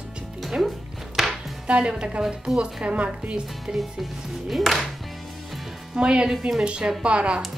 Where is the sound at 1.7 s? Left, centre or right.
Right.